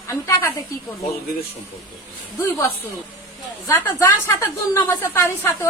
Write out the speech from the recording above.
আমি টাকাতে কি করবো? কতদিনের সম্পর্ক? 2 বছর। যাতে যার সাথে দুর্নাম হয়েছে তারই সাথে।